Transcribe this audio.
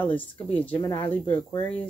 This could be a Gemini, Libra, Aquarius.